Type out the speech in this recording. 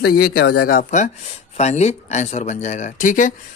ये क्या हो जाएगा आपका फाइनली आंसर बन जाएगा, ठीक है।